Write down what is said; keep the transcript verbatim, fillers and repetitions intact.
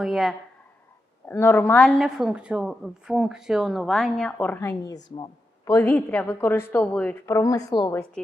Нормальне функціонування організму. Повітря використовують в промисловості.